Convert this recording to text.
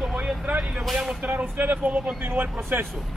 Voy a entrar y les voy a mostrar a ustedes cómo continúa el proceso.